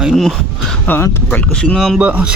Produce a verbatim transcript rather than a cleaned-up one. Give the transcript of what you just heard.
Ayun mo. Ah, tagal kasi namba.